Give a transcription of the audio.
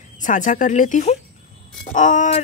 साझा कर लेती हूँ। और।